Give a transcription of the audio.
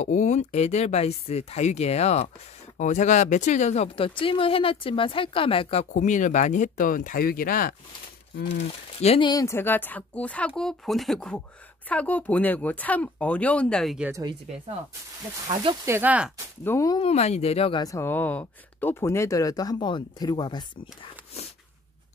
온 에델바이스 다육이에요. 제가 며칠 전서부터 찜을 해놨지만 살까 말까 고민을 많이 했던 다육이라, 얘는 제가 자꾸 사고 보내고 사고 보내고 참 어려운 다육이에요, 저희 집에서. 근데 가격대가 너무 많이 내려가서 또 보내더라도 한번 데리고 와봤습니다.